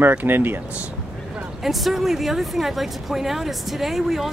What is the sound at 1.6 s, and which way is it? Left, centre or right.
Speech, centre.